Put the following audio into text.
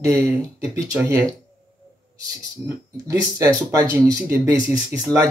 The picture here, this Supergene, you see the base is large.